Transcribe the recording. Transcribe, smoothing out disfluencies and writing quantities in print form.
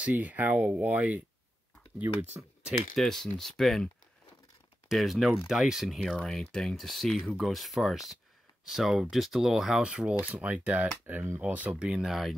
See how or why you would take this and spin. There's no dice in here or anything to see who goes first. So just a little house rule or something like that. And also being that I